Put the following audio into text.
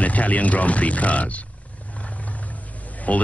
Italian Grand Prix cars.